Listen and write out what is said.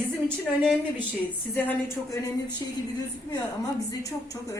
Bizim için önemli bir şey. Size hani çok önemli bir şey gibi gözükmüyor ama bize çok çok